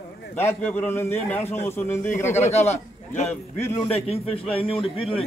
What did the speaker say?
Back paper ఉండింది, mansion house ఉండింది, రకరకాల బీర్లు ఉండే, కింగ్ ఫిష్లు అన్ని ఉండే బీర్లు.